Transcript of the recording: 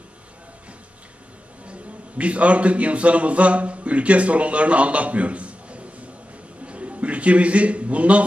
Biz artık insanımıza ülke sorunlarını anlatmıyoruz. Ülkemizi bundan